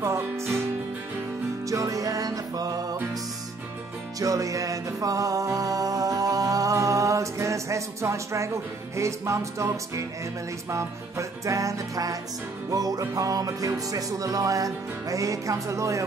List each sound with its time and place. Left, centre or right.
0.0 s music: right
1.7 s music: right
4.2 s music: right